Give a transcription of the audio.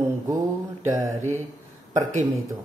Menunggu dari Perkim itu.